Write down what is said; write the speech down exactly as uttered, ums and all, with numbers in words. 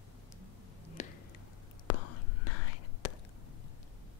Good night.